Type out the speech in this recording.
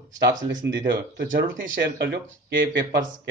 Staff selection દીધો હોય તો જરૂરથી શેર કરજો કે પેપર્સ.